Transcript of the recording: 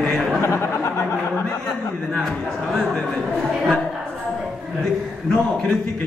Globomedia ni de nadie, ¿sabes? No, quiero decir que